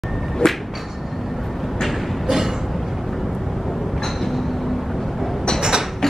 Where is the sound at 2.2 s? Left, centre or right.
Centre.